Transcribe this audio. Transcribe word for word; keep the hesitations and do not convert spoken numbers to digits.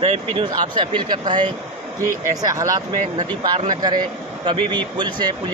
The M P news आपसे appeal करता है कि ऐसे हालात में नदी पार न करे, कभी भी पुल से पुल।